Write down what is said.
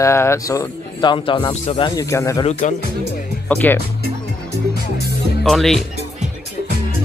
So downtown Amsterdam, you can have a look on. Okay, only.